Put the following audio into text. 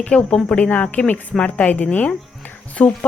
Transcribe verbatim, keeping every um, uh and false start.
ಅದಕ್ಕೆ ಉಪ್ಪಿನ ಪುಡಿನ ಹಾಕಿ ಮಿಕ್ಸ್ ಮಾಡ್ತಾ ಇದ್ದೀನಿ. ಸೂಪರ್.